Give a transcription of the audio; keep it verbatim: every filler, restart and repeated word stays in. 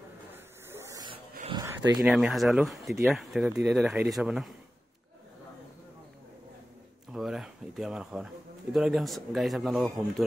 তো এইখিনি আমি সাজালোঁ তেতিয়া তেতিয়া তেতিয়া দেখাই দিছোঁ আপোনাক। হ'ব, এইটোৱে আমাৰ ঘৰ। এইটো একদম গাইজ, আপোনালোকক হোমটো।